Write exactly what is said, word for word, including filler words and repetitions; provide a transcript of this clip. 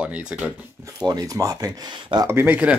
Needs a good floor needs mopping. Uh, I'll be making a